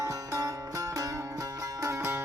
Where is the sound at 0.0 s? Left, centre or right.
Right.